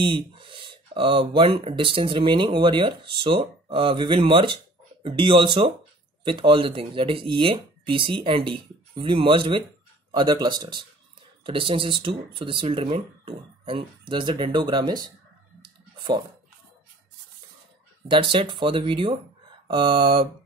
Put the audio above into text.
One distance remaining over here, so we will merge D also with all the things, that is EA, BC and D will be merged with other clusters. The distance is 2, so this will remain 2, and thus the dendrogram is formed. That's it for the video.